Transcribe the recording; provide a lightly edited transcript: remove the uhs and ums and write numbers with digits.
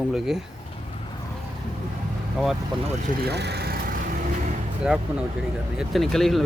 உங்களுக்கு கவாத்து பண்ண ஒரு செடியும் கிராஃப்ட் பண்ண ஒரு செடி காட்டுறேன். எத்தனை கிளைகள்.